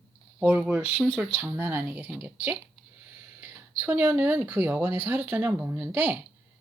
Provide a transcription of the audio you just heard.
얼굴 심술 장난 아니게 생겼지? 소녀는 그 여관에서 하루 저녁 묵는데.